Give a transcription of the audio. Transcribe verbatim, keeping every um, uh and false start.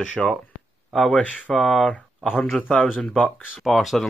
A shot. I wish for a hundred thousand bucks. Bar suddenly.